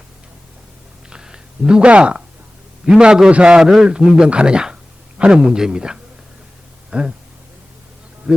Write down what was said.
누가 유마거사를 문병 가느냐 하는 문제입니다.